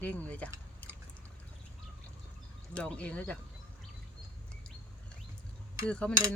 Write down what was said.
ด้งเลยจ้ะ ดองเองเลยจ้ะ คือเขาไม่ได้